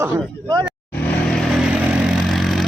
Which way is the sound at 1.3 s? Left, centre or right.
Centre.